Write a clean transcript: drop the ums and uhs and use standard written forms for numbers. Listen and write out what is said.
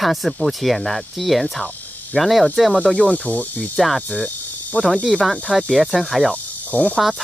看似不起眼的鸡眼草，原来有这么多用途与价值。不同地方它的别称还有红花草。